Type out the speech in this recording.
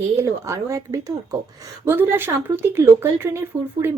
এলো আরও এক বিতর্ক। বন্ধুরা, সাম্প্রতিক লোকাল ট্রেনের ফুরফুরে।